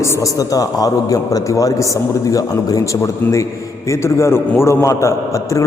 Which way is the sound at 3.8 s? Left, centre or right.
Left.